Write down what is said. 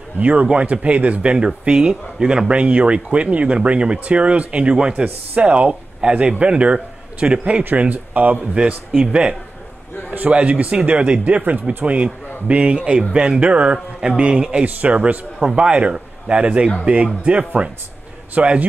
You're going to pay this vendor fee. You're going to bring your equipment, you're going to bring your materials, and you're going to sell as a vendor to the patrons of this event. So as you can see, there is a difference between being a vendor and being a service provider. That is a big difference. So as you